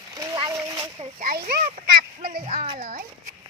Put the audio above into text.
ឡើងនឹងធ្វើស្អីណាប្រកាប់មនុស្សអស់ហើយ។